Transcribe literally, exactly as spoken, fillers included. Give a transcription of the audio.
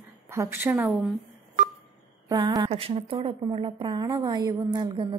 ഭക്ഷണവും പ്രാ ഭക്ഷണത്തോടൊപ്പമുള്ള പ്രാണവായുവും നൽകുന്നത്.